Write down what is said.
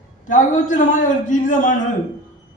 ത്യാഗോജ്ജലമായ ഒരു ജീവിതമാണ്.